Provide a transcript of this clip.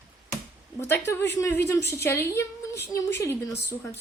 Bo tak to byśmy widzom przycięli i nie musieliby nas słuchać.